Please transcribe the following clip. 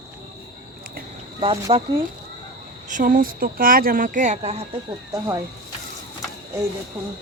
বাদ বাকি সমস্ত কাজ আমাকে একা হাতে করতে হয়। এই দেখুন।